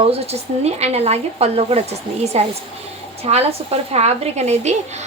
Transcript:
Blouse వచ్చేస్తుంది and అలాగే పళ్ళు కూడా వచ్చేస్తుంది. ఈ శారీస్ చాలా సూపర్ ఫ్యాబ్రిక్ అనేది.